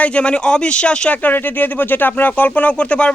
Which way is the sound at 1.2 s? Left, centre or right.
Left.